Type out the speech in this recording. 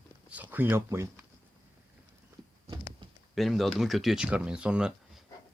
Sakın yapmayın. Benim de adımı kötüye çıkarmayın. Sonra.